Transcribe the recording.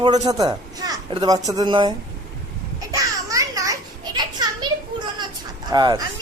বড় ছাতা? হ্যাঁ। এটা তো বাচ্চাদের নয়। এটা আমার নয়, এটা ঠাম্মির পুরনো ছাতা। আচ্ছা। আমি।